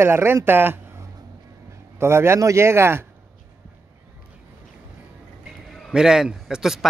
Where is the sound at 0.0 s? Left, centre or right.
Right.